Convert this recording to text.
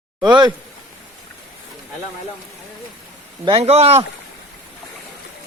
ওই ব্যাংক।